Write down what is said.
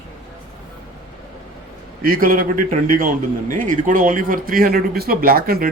ఈ కలర్ ఒకటి ట్రెండీగా ఉంటుందండి. ఇది కూడా ఓన్లీ ఫర్ 300 రూపీస్లో black and red.